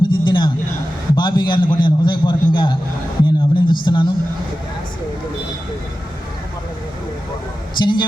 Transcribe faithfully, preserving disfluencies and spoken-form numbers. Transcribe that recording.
రూపుదిద్దిన బాబీ గారిని కూడా నేను హృదయపూర్వకంగా నేను అభినందిస్తున్నాను. చిరంజీవి.